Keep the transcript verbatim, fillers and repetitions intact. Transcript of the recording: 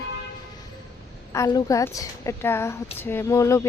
আলু গাছ, এটা হচ্ছে মৌলভী।